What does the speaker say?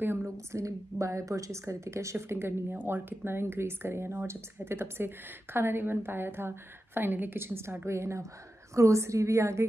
हम लोग इसलिए बाय परचेज करे थे क्या शिफ्टिंग करनी है और कितना इंक्रीज़ करें, है ना। और जब से आए थे तब से खाना नहीं बन पाया था। Finally kitchen start हुई है ना, ग्रोसरी भी आ गई।